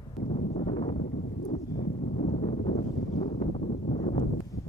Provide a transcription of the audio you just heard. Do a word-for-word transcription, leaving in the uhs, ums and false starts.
(no speech)